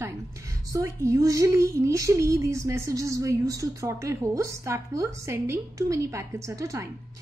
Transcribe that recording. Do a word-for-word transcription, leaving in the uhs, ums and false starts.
Time. So usually, initially, these messages were used to throttle hosts that were sending too many packets at a time.